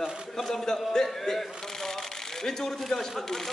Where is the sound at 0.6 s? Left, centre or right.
Centre.